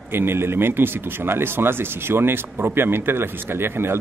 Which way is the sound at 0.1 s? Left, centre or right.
Right.